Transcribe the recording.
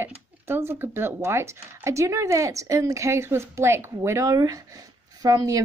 It does look a bit white. I do know that in the case with Black Widow from the